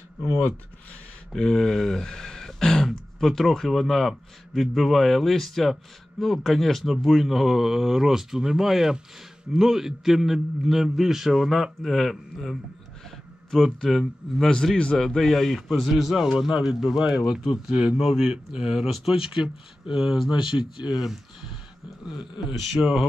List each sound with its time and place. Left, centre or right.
1.3 s a man's voice: centre
13.1 s a sound: centre
13.8 s a man's voice: centre
14.5 s a man's voice: centre
21.0 s speech: centre
22.8 s speech: centre